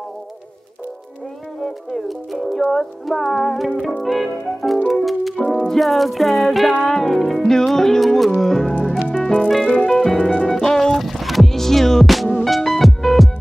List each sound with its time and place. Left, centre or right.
1.6 s speech: centre
2.7 s music: centre
7.4 s music: centre
12.1 s music: centre